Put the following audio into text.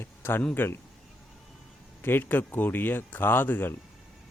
கண்கள், கேட்கக்கூடிய காதுகள்.